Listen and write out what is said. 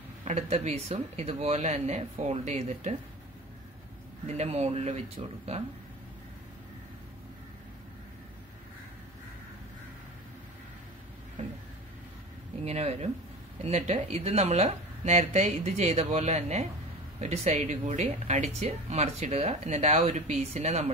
അടുത്ത പീസും ഇതുപോലെ തന്നെ ഫോൾഡ് ചെയ്തിട്ട് ഇതിൻ്റെ മുകളിൽ വെച്ച് കൊടുക്കുക. ഇങ്ങനെ വരും. എന്നിട്ട് ഇത് നമ്മൾ നേരത്തെ ഇത് ചെയ്ത പോലെ തന്നെ ഒരു സൈഡിൽ കൂടി അടിച്ച് മറിച്ചിടുക. എന്നിട്ട് ആ ഒരു പീസിനെ നമ്മൾ